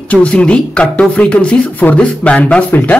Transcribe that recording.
Choosing the cutoff frequencies for this bandpass filter.